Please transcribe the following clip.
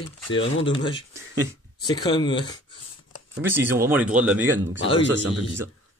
C'est vraiment dommage. C'est quand même. En plus, ils ont vraiment les droits de la Mégane, donc c'est pour Bah oui. ça, c'est un peu bizarre.